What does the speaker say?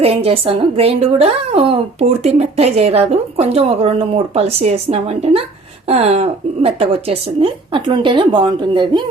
Grind చేస్తాను. Grind కూడా పూర్తి మెత్తగా చేయరాదు, కొంచెం ఒక 2-3 పలుసు చేసినామంటేనే మెత్తగా వచ్చేస్తుంది. అట్లుంటేనే బాగుంటుంది అది.